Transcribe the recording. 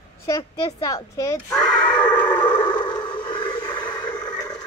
Check this out, kids.